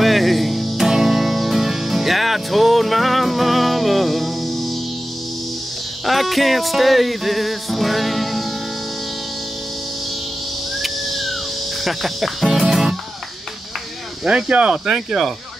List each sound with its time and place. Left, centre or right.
0.0 s music: centre
0.8 s music: centre
6.0 s music: centre
10.8 s a sound: centre
11.8 s cricket: centre
14.2 s speech: right
14.7 s speech: centre